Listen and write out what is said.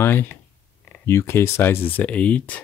UK size is 8.